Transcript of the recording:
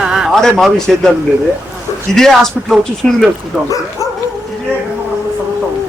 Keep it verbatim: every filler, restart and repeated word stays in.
ఆడే మావి సేద్యాలు ఉండేది. ఇదే హాస్పిటల్లో వచ్చి సూదులు వేసుకుంటా ఉంటే, ఇదే గంగవరంలో చదువుతూ ఉంటే.